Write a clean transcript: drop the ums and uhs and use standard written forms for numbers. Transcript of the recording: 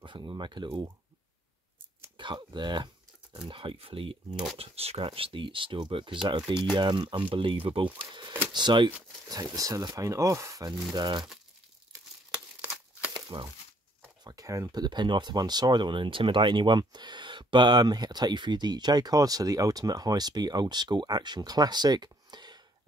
I think we'll make a little cut there and hopefully not scratch the steelbook, because that would be unbelievable. So take the cellophane off and well, if I can, put the pen off to one side. I don't want to intimidate anyone. But I'll take you through the J card. So the Ultimate High Speed Old School Action Classic.